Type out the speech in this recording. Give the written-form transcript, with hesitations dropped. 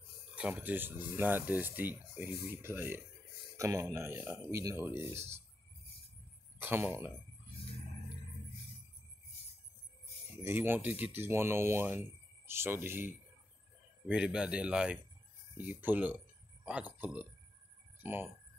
Competition is not this deep when we play it. Come on now, y'all. We know this. Come on now. If he wants to get this one-on-one, so that he ready about their life, he can pull up. I can pull up. Come on.